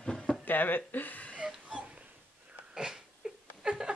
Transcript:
Damn it.